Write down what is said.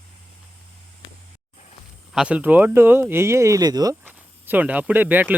అసలు రోడ్డు వేయలేదు చూడండి, అప్పుడే బేటలు.